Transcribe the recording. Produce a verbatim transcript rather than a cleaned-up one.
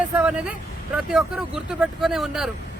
చేసావనేది ప్రతి ఒక్కరూ గుర్తు పెట్టుకునే ఉన్నారు.